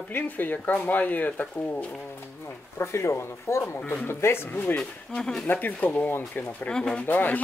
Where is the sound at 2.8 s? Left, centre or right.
Left.